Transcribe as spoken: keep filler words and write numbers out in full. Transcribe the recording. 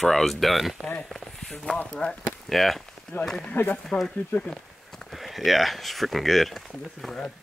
Before I was done. Hey, there's lots, right? Yeah. You're like, I got the barbecue chicken. Yeah, it's freaking good. This is rad.